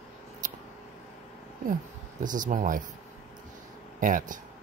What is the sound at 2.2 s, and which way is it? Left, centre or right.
Speech, right.